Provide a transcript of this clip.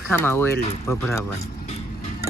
આખામાં હોય એટલી ભભરાવવાની.